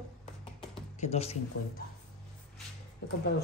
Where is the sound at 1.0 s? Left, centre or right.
Centre.